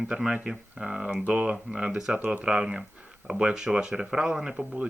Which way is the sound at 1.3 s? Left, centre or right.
Right.